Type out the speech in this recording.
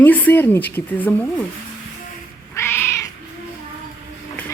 Мені сирнички ти замовив?